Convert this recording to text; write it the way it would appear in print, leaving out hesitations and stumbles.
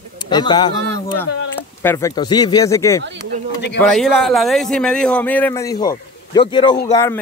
Está. Vamos a jugar. Perfecto. Sí, fíjese que por ahí la Daisy me dijo, mire, me dijo, yo quiero jugar.